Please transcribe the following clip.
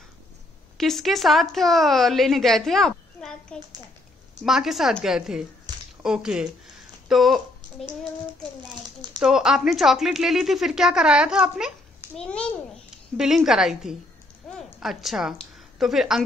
किसके साथ लेने गए थे आप? माँ के साथ गए थे। ओके, तो आपने चॉकलेट ले ली थी, फिर क्या कराया था आपने? बिलिंग कराई थी। अच्छा, तो फिर।